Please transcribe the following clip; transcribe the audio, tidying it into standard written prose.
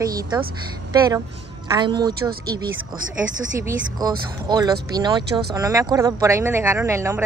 Feitos, pero hay muchos hibiscos. Estos hibiscos o los pinochos, o no me acuerdo, por ahí me dejaron el nombre.